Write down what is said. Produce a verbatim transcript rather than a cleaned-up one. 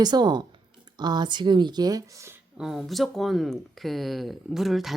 그래서 아, 지금 이게 어, 무조건 그 물을 단.